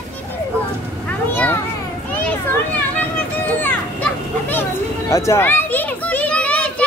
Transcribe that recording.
আচ্ছা।